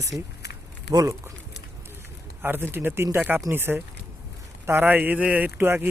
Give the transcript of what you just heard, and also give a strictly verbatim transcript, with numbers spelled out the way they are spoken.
বলুক, আর্জেন্টিনা তিনটা কাপ নিছে। তারা এই যে একটু আগে।